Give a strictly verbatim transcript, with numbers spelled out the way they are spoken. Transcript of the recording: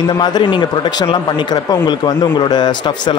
இந்த மாதிரி நீங்கள் ப்ரொடெக்ஷன்லாம் பண்ணிக்கிறப்ப உங்களுக்கு வந்து உங்களோட ஸ்டப்ஸ்.